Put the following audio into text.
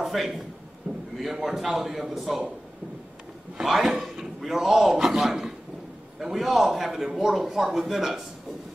Faith in the immortality of the soul. By it, we are all reminded that we all have an immortal part within us.